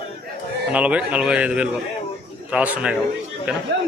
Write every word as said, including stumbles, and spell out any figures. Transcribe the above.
నలభై నలభై ఐదు వేలు వరకు క్రాస్ ఉన్నాయి కాబట్టి, ఓకేనా?